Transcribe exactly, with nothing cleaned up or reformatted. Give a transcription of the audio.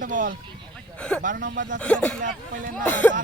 বল বারো নম্বর জার্সি পেলেন না।